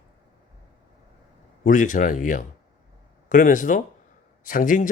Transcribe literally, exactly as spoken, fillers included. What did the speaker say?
물리적 전환 유형. 그러면서도 상징적.